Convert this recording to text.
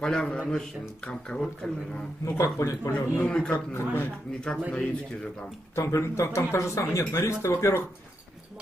Полярная ночь, там короткая же, но... Ну как понять полярную? Ну, не как на Норильске же там. Там та же самая. Нет, Норильск-то, во-первых,